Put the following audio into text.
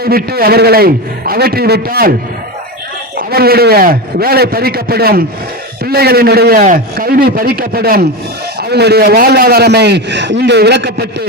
விட்டு அவர்களை அகற்றிவிட்டால் அவர்களுடைய வேலை பறிக்கப்படும், பிள்ளைகளினுடைய கல்வி பறிக்கப்படும், அவங்களுடைய வாழ்வாதாரமே இங்கு இழக்கப்பட்டு.